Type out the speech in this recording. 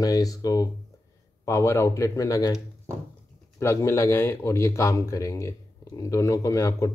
इसको power outlet में लगाएं, प्लग में लगाएं और ये काम करेंगे। इन दोनों को मैं आपको।